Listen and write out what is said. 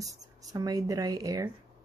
Sa may dry air.